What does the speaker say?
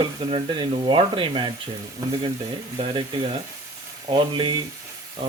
కలుపుతున్నానంటే నేను వాటర్ ఏం యాడ్ చేయను, ఎందుకంటే డైరెక్ట్గా ఓన్లీ.